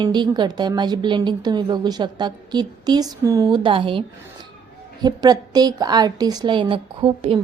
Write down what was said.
Blending करताय. माझी blending तुम्ही बघू शकता किती स्मूथ आहे. हे प्रत्येक आर्टिस्टला येणं खूप.